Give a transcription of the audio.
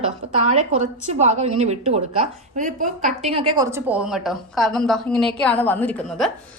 അപ്പോൾ താഴെ കുറച്ച് ഭാഗം ഇങ്ങനെ വിട്ടു കൊടുക്കുക. ഇതിപ്പോൾ കട്ടിംഗ് ഒക്കെ കുറച്ച് പോകും കേട്ടോ, കാരണം എന്താ ഇങ്ങനെയൊക്കെയാണ് വന്നിരിക്കുന്നത്.